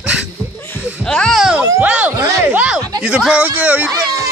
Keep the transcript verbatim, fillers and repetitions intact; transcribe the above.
Oh, whoa, whoa. He's a pose still.